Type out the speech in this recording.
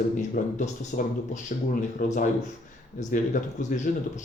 Mieć broń dostosowaną do poszczególnych rodzajów gatunków zwierzyny, do